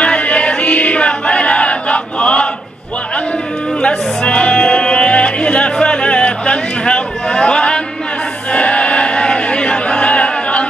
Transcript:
اليتيم فلا تقهر. وأما السائل فلا تنهر. وأما السائل فلا.